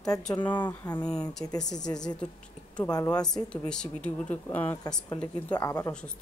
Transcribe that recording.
তার জন্য আমি চাইতেছি যে যেহেতু একটু ভালো আছি, তো বেশি ভিডিও কাজ করলে কিন্তু আবার অসুস্থ।